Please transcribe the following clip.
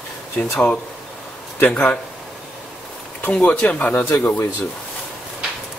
进行点开，通过键盘的这个位置。